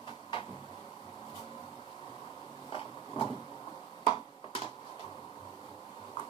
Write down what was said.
(no speech)